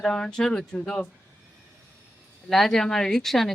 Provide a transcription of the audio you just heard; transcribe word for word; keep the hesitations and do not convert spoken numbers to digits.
વાતાવરણ શરૂ થયું તો એટલે આજે અમારે રિક્ષાની.